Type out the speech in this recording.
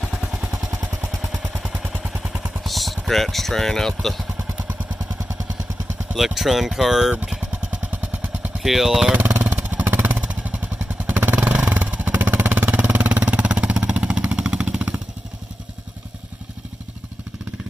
Scratch trying out the Lectron carbed KLR.